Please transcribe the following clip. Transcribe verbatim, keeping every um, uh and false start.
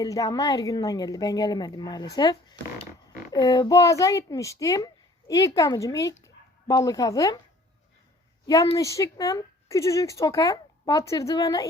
Geldi ama Ergün'den geldi. Ben gelemedim maalesef. Ee, Boğaz'a gitmiştim. İlk amacım, ilk balık avım. Yanlışlıkla küçücük sokan batırdı bana.